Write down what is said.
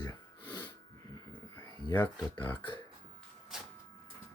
Як то так.